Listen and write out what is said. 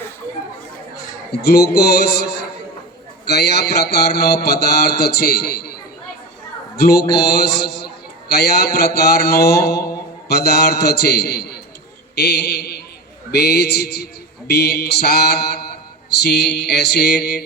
Glucose કયા પ્રકારનો પદાર્થ છે? ગ્લુકોઝ કયા પ્રકારનો પદાર્થ છે? એ બેઝ, બી ક્ષાર, સી એસિડ.